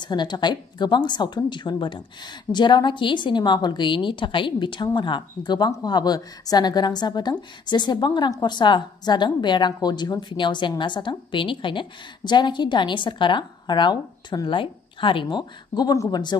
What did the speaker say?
होनो थाखाय गोबां सावथुन दिहुनबोदों, जेरावनाखि सिनेमा हल गैयैनि थाखाय बिथांमोनहा गोबां खहाबो जानो गोनां जाबोदों। जेसेबां रां खरसा जादों बे रांखौ दिहुनफिननायाव जेंना जादों। बेनिखायनो जायनाखि दानि सोरखारा राव, थुनलाइ, हारिमु गुबुन गुबुन।